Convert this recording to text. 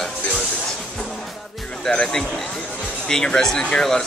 the Olympics. With that, I think being a resident here, a lot of